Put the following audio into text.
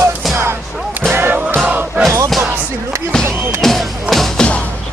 No, bo psy lubią.